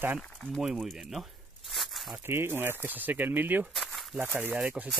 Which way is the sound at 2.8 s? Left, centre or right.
Right.